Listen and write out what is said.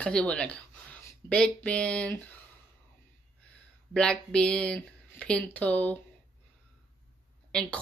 Cause it was like baked bean, black bean, pinto, and.